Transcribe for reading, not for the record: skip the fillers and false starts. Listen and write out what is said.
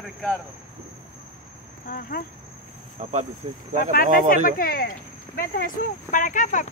Ricardo. Ajá. Aparte, sí. Apártese para que... Vente, Jesús, para acá, papi.